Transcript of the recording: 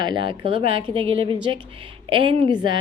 Alakalı belki de gelebilecek en güzel.